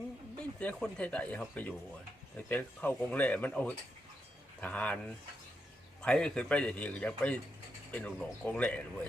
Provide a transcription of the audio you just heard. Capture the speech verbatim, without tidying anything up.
มีแต่คนไทยใต้ครับไปอยู่ตั้งแต่เข้ากองแหล่มันเอา ทหาร ไผขึ้นไปแต่ทีก็อยากไปเป็นลูกน้องกองแหล่เลยเว้ย.